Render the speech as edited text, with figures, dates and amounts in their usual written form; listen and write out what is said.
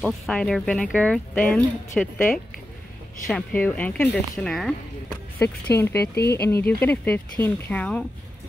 Apple cider vinegar, thin to thick, shampoo and conditioner, $16.50, and you do get a 15 count.